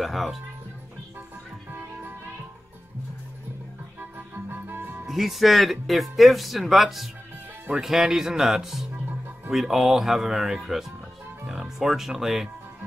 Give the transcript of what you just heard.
The house. He said, if ifs and buts were candies and nuts, we'd all have a Merry Christmas. And unfortunately,